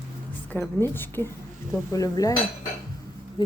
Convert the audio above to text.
Скарбнички, хто полюбляє.